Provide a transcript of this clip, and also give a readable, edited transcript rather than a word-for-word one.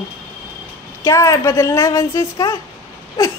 क्या बदलना है वंश इसका?